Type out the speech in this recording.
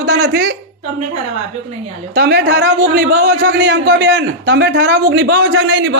નથી. તમને ઠરાવ આપ્યો કે નહીં આપ્યો? તમે ઠરાવ બુક નિભાવો છો કે નહીં એમ કહો બેન? તમે ઠરાવ બુક નિભાવો છો કે નહીં નિભાવો?